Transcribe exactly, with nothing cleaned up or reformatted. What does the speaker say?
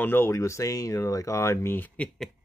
Know what he was saying, you know, like, oh, and me.